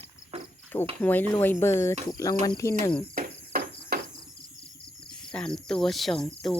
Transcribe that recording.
ถูกหวยรวยเบอร์ ถูกรางวัลที่ 1 สามตัว สองตัว